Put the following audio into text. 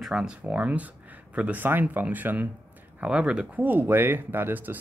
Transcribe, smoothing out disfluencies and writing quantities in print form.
Transforms for the sine function. However, the cool way, that is to